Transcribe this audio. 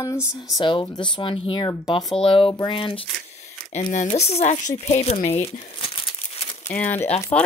So this one here, Buffalo brand. And then this is actually Papermate. And I thought